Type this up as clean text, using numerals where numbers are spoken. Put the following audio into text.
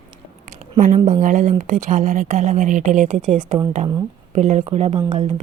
మనం బంగాళాదుంపతో చాలా రకాల వెరైటీలు అయితే చేస్తూ ఉంటాము. పిల్లలు కూడా బంగాళదుంప.